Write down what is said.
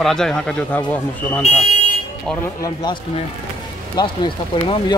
राजा यहाँ का जो था वो मुसलमान था। और लास्ट में इसका परिणाम यह।